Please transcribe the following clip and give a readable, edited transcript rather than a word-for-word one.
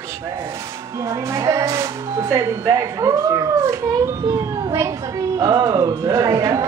You have your makeup? We'll save these bags for next year. Oh, thank you. Wait, Oh, look.